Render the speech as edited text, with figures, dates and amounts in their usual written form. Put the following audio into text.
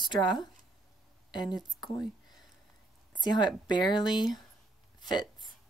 Straw, and it's going, see how it barely fits.